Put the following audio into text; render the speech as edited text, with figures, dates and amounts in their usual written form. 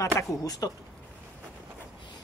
Takú hustotu.